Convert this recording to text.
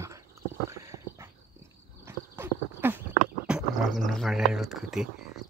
Nou va al lot kote.